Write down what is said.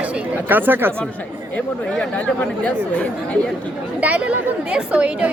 কাছাকাছি। ডাইলে লবণ দেছো, এইটা।